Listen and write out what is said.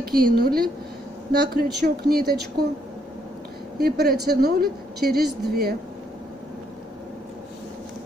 Кинули на крючок ниточку и протянули через 2.